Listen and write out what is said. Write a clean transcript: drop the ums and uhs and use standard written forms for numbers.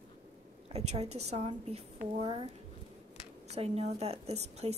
I tried this on before, so I know that this place